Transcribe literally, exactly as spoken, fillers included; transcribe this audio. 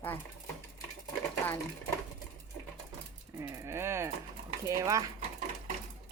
ไป ปั่น เออ โอเควะ